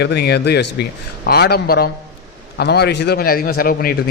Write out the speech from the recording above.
நீங்கள் வந்து யோசிப்பீங்க. ஆடம்பரம் அந்த மாதிரி விஷயத்தில் கொஞ்சம் அதிகமாக செலவு பண்ணிகிட்டு இருந்தீங்க.